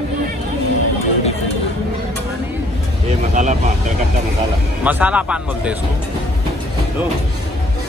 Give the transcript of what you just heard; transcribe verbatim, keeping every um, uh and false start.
ये मसाला पान, कलकत्ता मसाला। मसाला पान बोलते हैं इसको। लो।